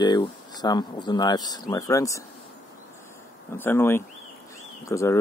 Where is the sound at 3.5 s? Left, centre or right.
Centre.